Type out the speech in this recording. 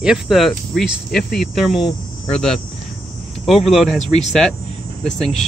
If the thermal or the overload has reset, this thing